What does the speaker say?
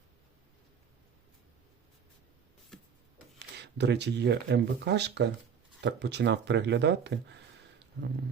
До речі, є МБКшка, так починав переглядати.